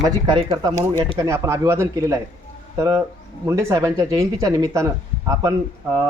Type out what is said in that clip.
सामाजिक कार्यकर्ता म्हणून या ठिकाणी आपण अभिवादन केलेलं आहे. तर मुंडे साहेबांच्या जयंतीच्या निमित्तानं आपण.